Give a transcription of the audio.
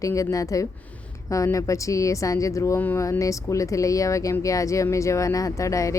જ ના થયું. અને પછી સાંજે ધ્રુવને સ્કૂલેથી લઈ આવ્યા, કેમ કે આજે અમે જવાના હતા ડાયરેક્ટ.